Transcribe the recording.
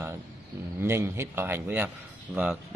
nhanh hết bảo hành với em. Và.